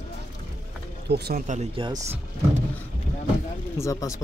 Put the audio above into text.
90 talik gaz. Zapas.